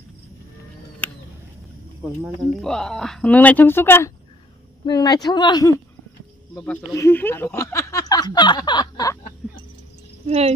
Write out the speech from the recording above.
Wah, nwng naithok suka. Nwng naithok ang. Hey.